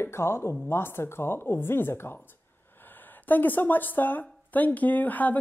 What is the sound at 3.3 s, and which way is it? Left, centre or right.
A woman's voice, left.